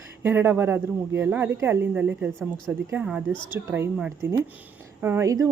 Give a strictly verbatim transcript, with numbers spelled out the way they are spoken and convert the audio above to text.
ಎರಡು ಅವರ್ ಆದರೂ ಮುಗಿಯಲ್ಲ. ಅದಕ್ಕೆ ಅಲ್ಲಿಂದಲ್ಲೇ ಕೆಲಸ ಮುಗಿಸೋದಕ್ಕೆ ಆದಷ್ಟು ಟ್ರೈ ಮಾಡ್ತೀನಿ. ಇದು.